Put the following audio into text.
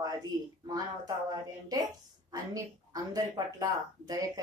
మానవతావాది అంటే అందరి పట్ల దయ.